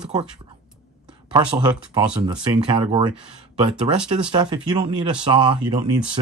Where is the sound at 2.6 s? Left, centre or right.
Centre.